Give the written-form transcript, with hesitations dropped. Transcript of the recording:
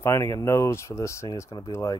Finding a nose for this thing is going to be like